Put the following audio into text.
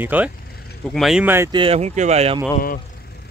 નીકળે. ટૂંકમાં એમાંય તે શું કહેવાય આમ.